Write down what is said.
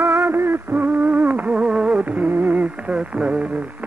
तू होती सतर।